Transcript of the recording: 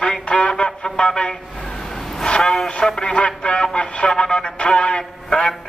People, not for money. So somebody went down with someone unemployed and